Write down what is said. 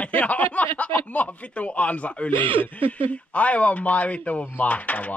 Ja oma vitu ansa yli sen. Aivan vitun mahtavaa.